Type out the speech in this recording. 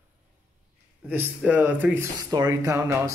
This three-story townhouse.